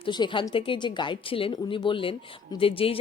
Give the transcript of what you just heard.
তো সেখান থেকে যে গাইড ছিলেন উনি বললেন যে যেই